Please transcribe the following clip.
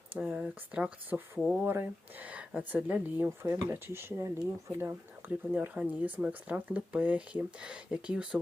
Екстракт софори, це для лімфи, для очищення лімфи, для укріплення організму, екстракт лепехи, який